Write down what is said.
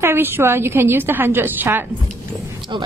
Very sure, you can use the hundreds chart.